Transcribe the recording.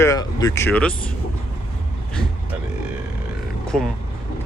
Döküyoruz. Yani kum.